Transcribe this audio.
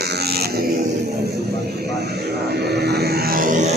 (no speech)